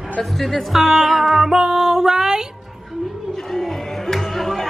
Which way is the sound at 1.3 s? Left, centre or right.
Centre.